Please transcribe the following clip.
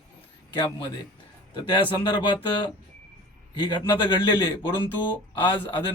कॅम्पमध्ये. तर त्या संदर्भात ही घटना तर घडलेली आहे, परंतु आज आदरणीय.